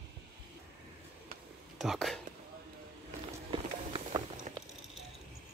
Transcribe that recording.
Так.